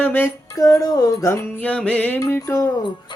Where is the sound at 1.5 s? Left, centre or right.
Centre.